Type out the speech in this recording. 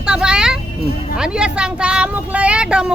बाया आणि हे सांगता अमुकला या.